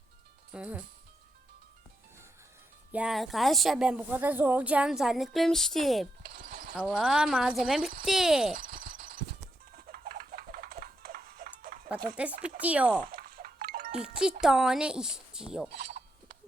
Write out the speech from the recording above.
Hı. Ya arkadaşlar, ben bu kadar zor olacağını zannetmemiştim. Allah, malzeme bitti. Patates bitiyor. İki tane istiyor.